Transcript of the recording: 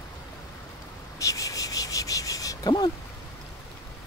Come on.